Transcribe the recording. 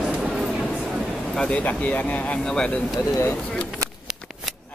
Coi để đặt gì ăn ăn ở ngoài đường thử đi.